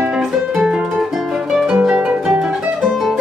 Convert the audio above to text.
(no speech)